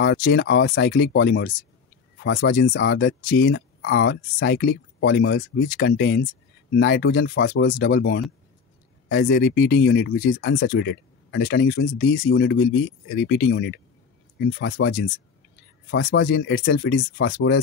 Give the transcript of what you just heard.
Are chain or cyclic polymers. Phosphagens are the chain or cyclic polymers which contains nitrogen phosphorus double bond as a repeating unit which is unsaturated. Understanding students, this unit will be repeating unit in phosphagens. Phosphazene itself, it is phosphorus.